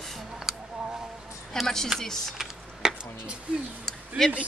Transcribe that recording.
How much is this? 20. Yep.